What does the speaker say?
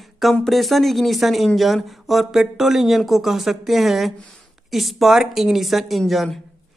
Compression ignition engine और petrol engine को कह सकते हैं spark ignition engine.